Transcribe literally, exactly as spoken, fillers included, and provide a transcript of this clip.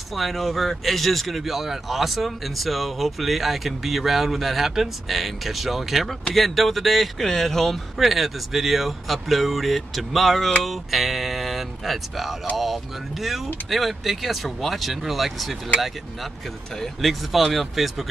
Flying over. It's just gonna be all around awesome. And so hopefully I can be around when that happens and catch it all on camera. Again, done with the day. We're gonna head home. We're gonna edit this video, upload it tomorrow, and that's about all I'm gonna do. Anyway, thank you guys for watching. We're gonna like this video if you like it, not because I tell you. Links to follow me on Facebook.